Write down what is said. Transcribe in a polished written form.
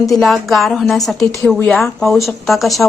तिला गार होण्यासाठी ठेवूया. पाहू शकता कशा.